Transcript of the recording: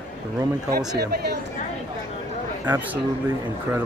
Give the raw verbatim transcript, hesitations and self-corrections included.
The Roman Colosseum. Absolutely incredible.